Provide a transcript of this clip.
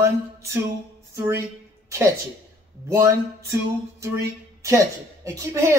1, 2, 3, catch it. 1, 2, 3, catch it. And keep your hands.